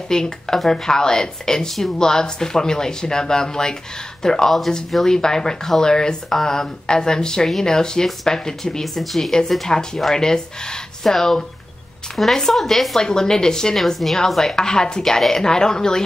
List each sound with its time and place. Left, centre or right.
0.1 s speech: centre
4.5 s speech: centre
5.0 s speech: centre
8.8 s speech: centre
9.7 s speech: centre
13.7 s speech: centre
14.4 s speech: centre